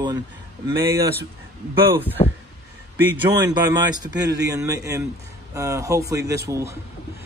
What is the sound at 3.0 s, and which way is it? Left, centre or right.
A man's voice, centre.